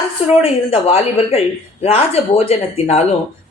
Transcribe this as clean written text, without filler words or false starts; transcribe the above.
அரசரோடு இருந்த வாலிபர்கள் ராஜ போஜனத்தினாலும்